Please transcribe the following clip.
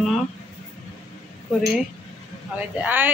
Kuri.